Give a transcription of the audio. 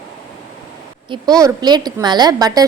இப்போது ஒரு பிளேட்டுக்கு மேலே பட்டர்.